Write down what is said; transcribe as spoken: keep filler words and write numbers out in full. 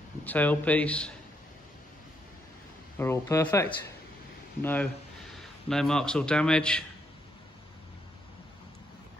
And tailpiece are all perfect. No, no marks or damage.